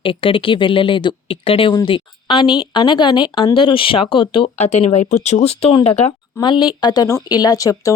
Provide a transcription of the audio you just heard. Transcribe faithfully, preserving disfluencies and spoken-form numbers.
ఎక్కడికి వెళ్ళలేదు, ఇక్కడే ఉంది అని అనగానే అందరూ షాక్ అవుతూ అతని వైపు చూస్తూ ఉండగా మళ్ళీ అతను ఇలా చెప్తూ.